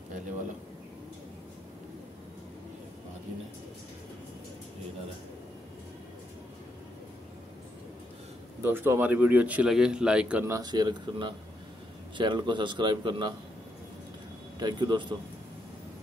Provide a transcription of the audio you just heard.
पहले वाला मादिन है, ये नर है। दोस्तों हमारी वीडियो अच्छी लगे लाइक करना, शेयर करना, चैनल को सब्सक्राइब करना। Thank you दोस्तों।